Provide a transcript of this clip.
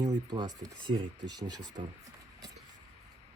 Білий пластик, сірий точніше став.